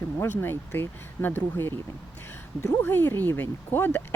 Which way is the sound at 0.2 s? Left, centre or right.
Left.